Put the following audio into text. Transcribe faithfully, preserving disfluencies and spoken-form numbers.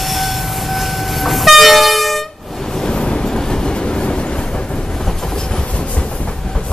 (no speech)